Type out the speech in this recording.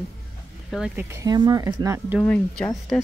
I feel like the camera is not doing justice.